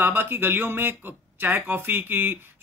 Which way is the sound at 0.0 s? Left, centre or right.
Right.